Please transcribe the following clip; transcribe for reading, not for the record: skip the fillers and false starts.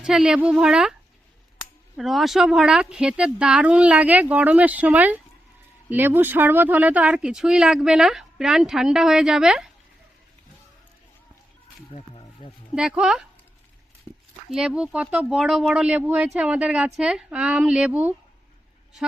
লেবু ভরা, রসও ভরা, খেতে দারুণ লাগে। গরমের সময় লেবু শরবত হলে তো আর কিছুই লাগবে না, প্রাণ ঠান্ডা হয়ে যাবে। দেখো লেবু কত বড় বড় লেবু হয়েছে আমাদের গাছে, আম লেবু।